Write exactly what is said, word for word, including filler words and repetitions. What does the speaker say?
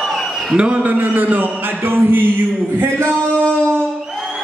No, no, no, no, no. I don't hear you. Hello.